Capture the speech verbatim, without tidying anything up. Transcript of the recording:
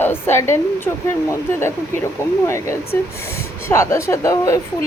Sudden চোখের মধ্যে দেখো কীরকম হয়ে গেছে, সাদা সাদা হয়ে ফুলে।